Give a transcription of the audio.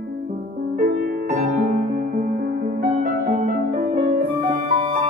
(no speech)